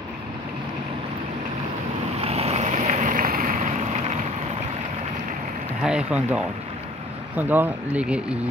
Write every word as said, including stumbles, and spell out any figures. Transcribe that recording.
Det här är Sköndal. Sköndal ligger i.